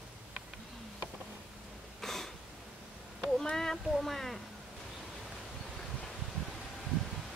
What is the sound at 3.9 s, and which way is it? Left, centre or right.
Speech, centre.